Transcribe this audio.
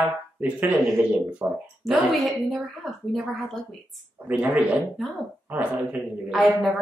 We've put it in the video before. No, we never have. We never had leg weights. We never did? No. Oh, I thought we put it in the video. I have never.